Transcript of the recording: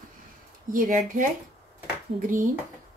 ये रेड है, ग्रीन।